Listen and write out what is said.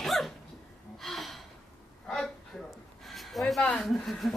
월반.